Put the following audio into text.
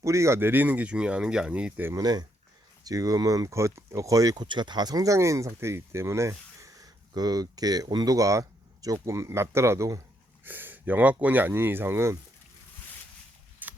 뿌리가 내리는 게 중요한 게 아니기 때문에 지금은 거의 고추가 다 성장해 있는 상태이기 때문에 그렇게 온도가 조금 낮더라도 영하권이 아닌 이상은.